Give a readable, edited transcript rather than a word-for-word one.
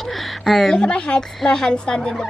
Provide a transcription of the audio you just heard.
Look at my head, my handstand in the